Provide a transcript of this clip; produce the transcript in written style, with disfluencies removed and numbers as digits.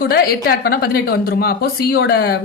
கூட 8 ஆட் பண்ணா 18 வந்துருமா? அப்போ சியோட